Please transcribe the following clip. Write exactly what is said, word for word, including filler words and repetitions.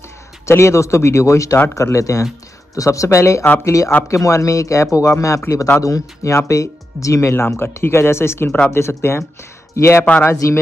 चलिए दोस्तों वीडियो को स्टार्ट कर लेते हैं। तो सबसे पहले आपके लिए आपके मोबाइल में एक ऐप होगा, मैं आपके लिए बता दूं यहाँ पे जीमेल नाम का, ठीक है। जैसे स्क्रीन पर आप देख सकते हैं ये ऐप आ रहा है जीमेल।